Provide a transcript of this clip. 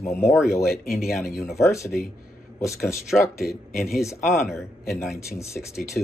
Memorial at Indiana University was constructed in his honor in 1962.